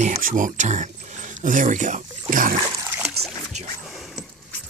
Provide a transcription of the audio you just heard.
Damn, she won't turn. Oh, there we go. Got her.